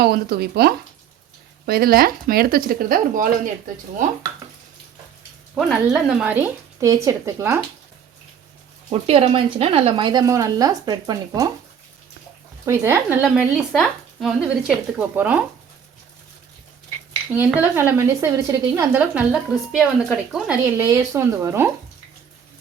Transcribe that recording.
வந்து தூவிப்போம். இப்போ இதில் நம்ம எடுத்து வச்சுருக்கிறத ஒரு பாலை வந்து எடுத்து வச்சுருவோம். இப்போது நல்லா இந்த மாதிரி தேய்ச்சி எடுத்துக்கலாம். ஒட்டி வர மாதிரி இருந்துச்சுன்னா நல்லா மைதா மாவு நல்லா ஸ்ப்ரெட் பண்ணிப்போம். இப்போ இதை நல்லா மெல்லிசாக நம்ம வந்து விரித்து எடுத்துக்க போகிறோம். நீங்கள் எந்தளவுக்கு நல்லா மெல்லிசாக விரிச்சு எடுக்கிறீங்களோ அந்தளவுக்கு நல்லா கிறிஸ்பியாக வந்து கிடைக்கும். நிறைய லேயர்ஸும் வந்து வரும்.